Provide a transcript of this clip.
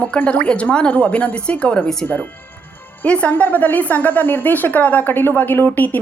ಮುಖಂಡರು, ಯಜಮಾನರು ಅಭಿನಂದಿಸಿ ಗೌರವಿಸಿದರು. ಈ ಸಂದರ್ಭದಲ್ಲಿ ಸಂಘದ ನಿರ್ದೇಶಕರಾದ ಕಡಿಲುಬಾಗಿಲು ಟಿ.